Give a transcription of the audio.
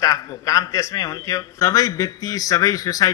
स्टाफको काम त्यसमै हुन्थ्यो। सबै व्यक्ति, सबै सोसाइटी।